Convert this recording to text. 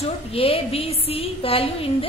A, B, C value in the